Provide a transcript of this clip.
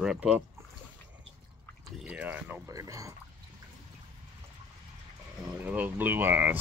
Right, pup? Yeah, I know, baby. Look at those blue eyes.